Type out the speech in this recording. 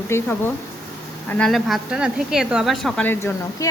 রুটি খাবো, আর নাহলে ভাতটা না থেকে তো আবার সকালের জন্য। কি।